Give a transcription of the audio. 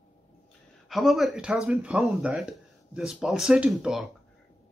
However, it has been found that this pulsating torque